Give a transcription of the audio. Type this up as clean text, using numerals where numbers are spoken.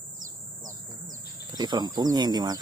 Tapi pelampungnya yang dimakan.